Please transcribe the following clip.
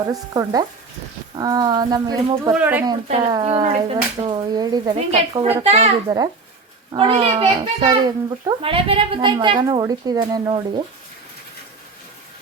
ಒರೆಸ್ಕೊಂಡೆ. ನಮ್ಮ ಹೇಮು ಬರ್ತಾನೆ ಅಂತ ಇವತ್ತು ಹೇಳಿದ್ದಾರೆ, ಕರ್ಕೊಬರಕ್ಕೆ ಹೋಗಿದ್ದಾರೆ. ಸರಿ ಅಂದ್ಬಿಟ್ಟು ನನ್ನ ಮಗನೂ ಹೊಡಿತಿದ್ದಾನೆ ನೋಡಿ.